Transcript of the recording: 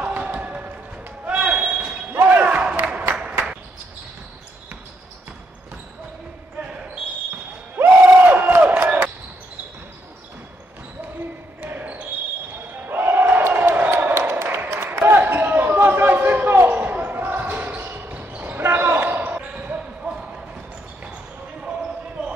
Uważaj, szybko! Brawo!